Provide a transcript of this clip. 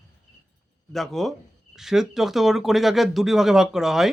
দেখো, শ্বেত রক্তকণিকাকে দুটি ভাগে ভাগ করা হয়।